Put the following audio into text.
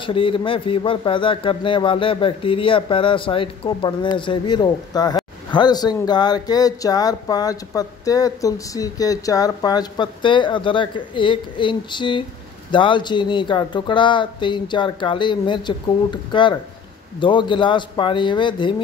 शरीर में फीवर पैदा करने वाले बैक्टीरिया पैरासाइट को बढ़ने से भी रोकता है। हरसिंगार के 4-5 पत्ते, तुलसी के 4-5 पत्ते, अदरक 1 इंच, दालचीनी का टुकड़ा, 3-4 काली मिर्च कूट कर 2 गिलास पानी में धीमी।